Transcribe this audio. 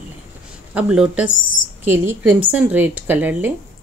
अब लोटस के लिए crimson red colour लें।